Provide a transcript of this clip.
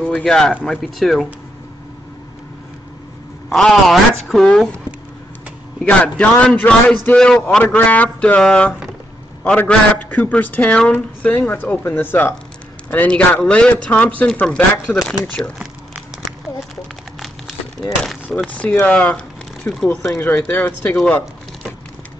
What we got? Might be two. Oh, that's cool. You got Don Drysdale autographed Cooperstown thing. Let's open this up. And then you got Lea Thompson from Back to the Future. Oh, that's cool. Yeah, so let's see two cool things right there. Let's take a look.